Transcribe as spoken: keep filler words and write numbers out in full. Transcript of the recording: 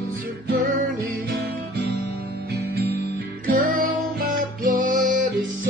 Are burning. Girl, my blood is.